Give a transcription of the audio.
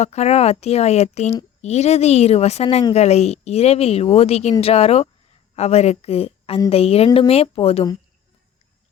பகரா அத்தியாயத்தின் இறுதி இரு வசனங்களை இரவில் ஓதுகின்றாரோ அவருக்கு அந்த இரண்டுமே போதும்.